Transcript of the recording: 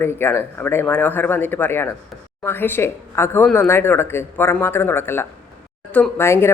ഇരിക്കുകയാണ്. അവിടെ മനോഹർ വന്നിട്ട് പറയാണ്, മഹേഷേ, അകവും നന്നായിട്ട് തുടക്ക്, പുറം മാത്രം തുടക്കല്ല, അകത്തും ഭയങ്കര.